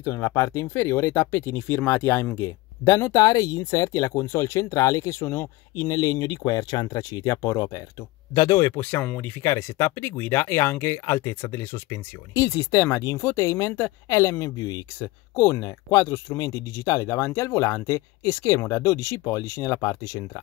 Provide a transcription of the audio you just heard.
Nella parte inferiore tappetini firmati AMG. Da notare gli inserti e la console centrale che sono in legno di quercia antracite a poro aperto, da dove possiamo modificare setup di guida e anche altezza delle sospensioni. Il sistema di infotainment è l'MBUX, con quattro strumenti digitali davanti al volante e schermo da 12 pollici nella parte centrale.